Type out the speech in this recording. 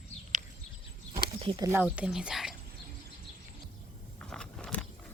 इथं लावते मी झाड.